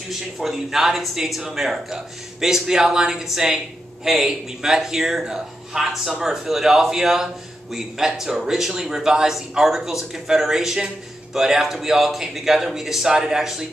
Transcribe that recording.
For the United States of America. Basically outlining and saying, hey, we met here in a hot summer of Philadelphia. We met to originally revise the Articles of Confederation, but after we all came together, we decided actually